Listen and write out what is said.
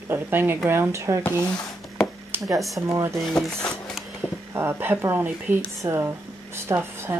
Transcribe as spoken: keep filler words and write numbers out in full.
A thing of ground turkey. I got some more of these uh, pepperoni pizza stuffed